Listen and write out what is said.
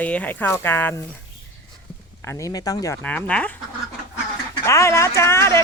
ให้เข้ากัน อันนี้ไม่ต้องหยอดน้ำนะ ได้แล้วจ้าเ